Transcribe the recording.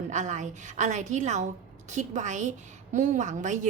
อะไร อะไรที่เราคิดไว้มุ่งหวังไว้เยอะ